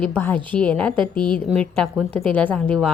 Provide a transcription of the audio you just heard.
भाजी आहे ना, तर ती मीठ टाकून तर तिला चांगली वाफ.